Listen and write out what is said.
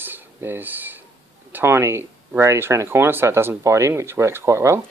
There's a tiny radius around the corner so it doesn't bite in, which works quite well.